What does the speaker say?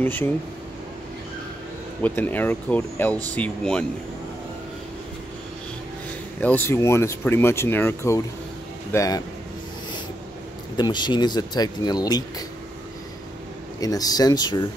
Machine with an error code LC1. LC1 is pretty much an error code that the machine is detecting a leak in a sensor.